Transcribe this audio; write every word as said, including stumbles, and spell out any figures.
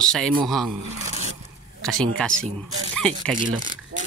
Sa imuhang kasing-kasing kagilo.